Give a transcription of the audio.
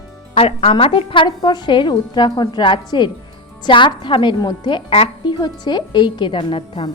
আর আমাদের ভারতবর্ষের উত্তরাখণ্ড রাজ্যের চার ধামের মধ্যে একটি হচ্ছে এই কেদারনাথ ধাম।